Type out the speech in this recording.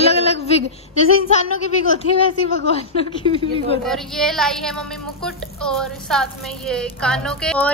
अलग अलग विग, जैसे इंसानों की विग होती है वैसे ही भगवानों की भी विग होती है। और ये लाई है मम्मी मुकुट और साथ में ये कानों के। और।